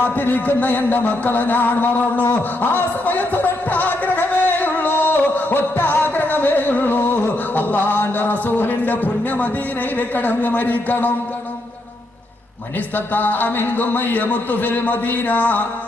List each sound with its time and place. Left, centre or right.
0.0 s a sound: left
10.0 s speech: left
13.1 s a man's voice: left